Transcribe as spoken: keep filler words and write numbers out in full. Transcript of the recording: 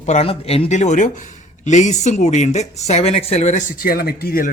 സൂപ്പറാണ്. എൻഡിൽ ഒരു ലേസും കൂടിയുണ്ട്. Seven X L വരെ സ്റ്റിച്ച് ചെയ്യാനുള്ള മെറ്റീരിയൽ.